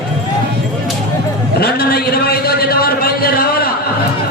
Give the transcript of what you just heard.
225వ జత వారు బయలుదేరి రావాలా?